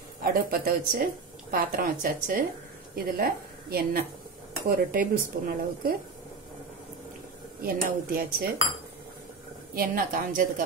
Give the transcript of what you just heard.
அடுப்பத்தை வச்சு பாத்திரம் வச்சாச்சு. இதில் எண்ணெய் ஒரு டேபிள் ஸ்பூன் அளவுக்கு எண்ணெய் ஊற்றியாச்சு. எண்ணெய் காஞ்சதுக்கு